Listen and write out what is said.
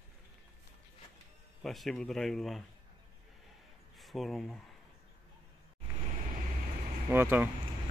Спасибо Драйв 2 форуму. Вот он.